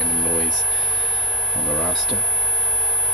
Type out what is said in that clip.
Random noise on the raster.